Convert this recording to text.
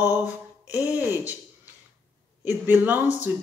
Of age. It belongs to.